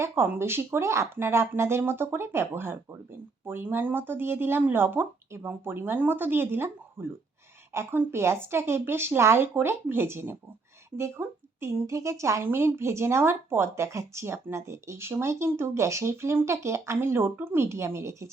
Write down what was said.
কম বেশি করে আপনারা আপনাদের মতো করে ব্যবহার করবেন। পরিমাণ মতো দিয়ে দিলাম লবণ এবং পরিমাণ মতো দিয়ে দিলাম হলুদ। এখন পেঁয়াজটাকে বেশ লাল করে ভেজে নেব। দেখুন, 3 থেকে 4 মিনিট ভেজে নেওয়ার পর দেখাচ্ছি আপনাদের। এই সময় কিন্তু গ্যাসের ফ্লেমটাকে আমি লো টু মিডিয়ামে রেখেছি।